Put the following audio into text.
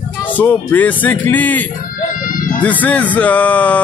So basically, this is.